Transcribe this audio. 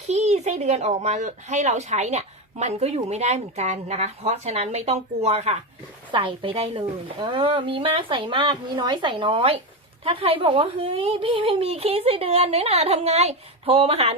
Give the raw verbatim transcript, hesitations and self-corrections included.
ขี้ไส้เดือนออกมาให้เราใช้เนี่ย มันก็อยู่ไม่ได้เหมือนกันนะคะ เพราะฉะนั้นไม่ต้องกลัวค่ะ ใส่ไปได้เลย เออ มีมากใส่มาก มีน้อยใส่น้อย ถ้าใครบอกว่าเฮ้ยพี่ไม่มีขี้ไส้เดือนน้อยหนาทำไง โทรมาหา